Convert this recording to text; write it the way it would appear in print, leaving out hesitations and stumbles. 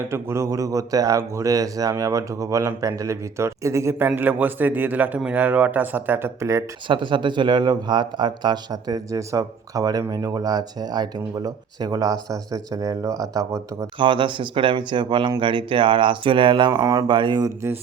একটু ঘুরু ঘুরু করতে আর ঘুরে এসে আমি আবার ঢুকে পড়লাম প্যান্ডেলের ভিতর। এদিকে প্যান্ডেলে বসতে দিয়ে দিল একটা মিনারেল ওয়াটার, সাথে একটা প্লেট, সাথে সাথে চলে এলো ভাত, আর তার সাথে যেসব খাবারের মেনুগুলো আছে, আইটেমগুলো, সেগুলো আস্তে আস্তে চলে এলো। আর তা করতে করতে খাওয়া দাওয়া শেষ করে আমি চেপে পড়লাম গাড়িতে আর চলে এলাম আমার বাড়ির উদ্দেশ্যে।